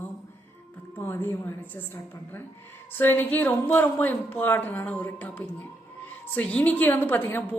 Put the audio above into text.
பத்மாவதி உங்களை நினச்சி ஸ்டார்ட் பண்ணுறேன். ஸோ இன்றைக்கி ரொம்ப ரொம்ப இம்பார்ட்டண்டான ஒரு டாபிக்ங்க. ஸோ இன்றைக்கி வந்து பார்த்திங்கன்னா